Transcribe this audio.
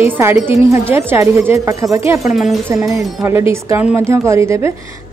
ଏଇ 3500, 4000 ପାଖାପାଖି ଆପଣମାନଙ୍କୁ ସେମାନେ ଭଲ ଡିସକାଉଣ୍ଟ ମଧ୍ୟ କରିଦେବେ।